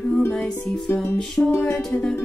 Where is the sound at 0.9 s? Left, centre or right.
Left.